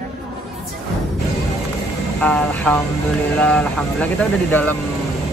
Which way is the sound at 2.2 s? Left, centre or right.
Centre.